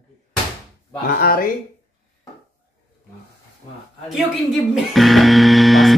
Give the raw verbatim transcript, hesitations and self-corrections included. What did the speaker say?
Maaari. You can give me.